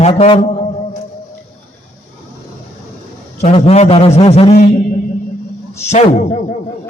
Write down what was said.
ઠાકોર, ચણસમા ધારાસભ્ય શ્રી સૌ.